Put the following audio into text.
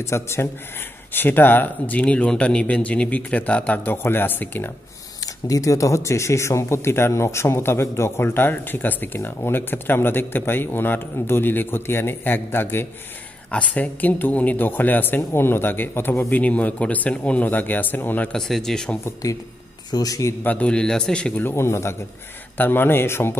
চাচ্ছেন সেটা যিনি লোনটা নেবেন, যিনি বিক্রেতা, তার দখলে আছে কিনা। দ্বিতীয়ত হচ্ছে সেই সম্পত্তিটার নকশা মোতাবেক দখলটা ঠিক আছে কিনা। অনেক ক্ষেত্রে আমরা দেখতে পাই ওনার দলিলে খতিয়ানে এক দাগে আছে, কিন্তু উনি দখলে আছেন অন্য দাগে, অথবা বিনিময় করেছেন অন্য দাগে আছেন, ওনার কাছে যে সম্পত্তির রসিদ বা দলিল আছে সেগুলো অন্য দাগের। তার মানে সম্পত্তি।